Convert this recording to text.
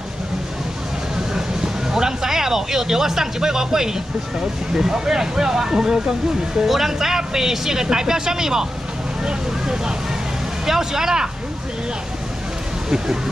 有人知影无？约著我送一尾吴桂鱼。小姐，我没有看过你这样。有人知影白色的代表啥物无？表示按怎？